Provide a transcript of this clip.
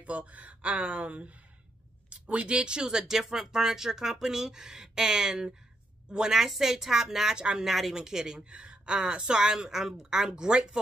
We did choose a different furniture company, and when I say top notch, I'm not even kidding. So I'm grateful.